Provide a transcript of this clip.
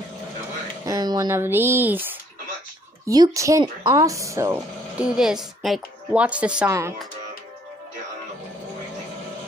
And one of these. You can also do this, like watch the song.